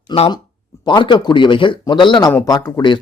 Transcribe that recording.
நாம் பார்க்கக்கூடியவைகள், முதல்ல நாம் பார்க்கக்கூடிய